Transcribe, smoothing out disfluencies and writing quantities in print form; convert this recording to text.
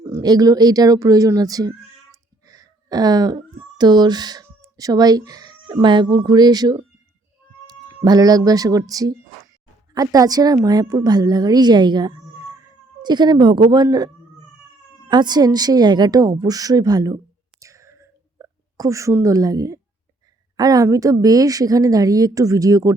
এগুলো এইটারও প্রয়োজন আছে। তো সবাই মায়াপুর ঘুরে এসো, ভালো লাগবে আশা করছি। আর তাছাড়া মায়াপুর ভালো লাগারই জায়গা, যেখানে ভগবান আছেন সেই জায়গাটা অবশ্যই ভালো, খুব সুন্দর লাগে। আর আমি তো বেশ এখানে দাঁড়িয়ে একটু ভিডিও।